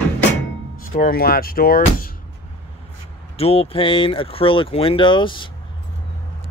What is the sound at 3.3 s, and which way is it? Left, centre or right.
Speech, centre.